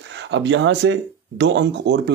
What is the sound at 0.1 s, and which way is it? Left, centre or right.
Speech, right.